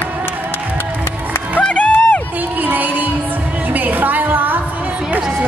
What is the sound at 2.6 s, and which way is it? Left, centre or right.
Music, right.